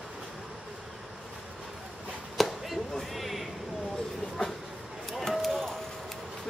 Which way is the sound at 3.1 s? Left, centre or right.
Centre.